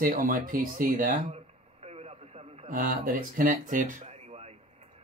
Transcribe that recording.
See it on my PC there, that it's connected.